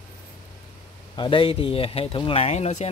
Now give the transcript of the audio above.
Ở đây thì hệ thống lái nó sẽ